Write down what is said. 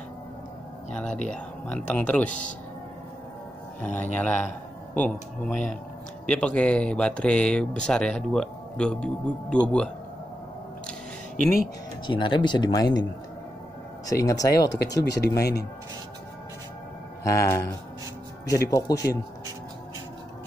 Nyala dia, manteng terus. Nah, nyala. Oh, lumayan. Dia pakai baterai besar ya, dua buah. Ini sinarnya bisa dimainin. Seingat saya waktu kecil bisa dimainin. Nah, bisa difokusin.